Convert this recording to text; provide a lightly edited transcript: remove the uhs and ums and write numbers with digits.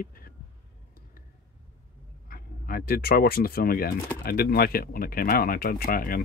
I did try watching the film again. I didn't like it when it came out, and I tried to try it again.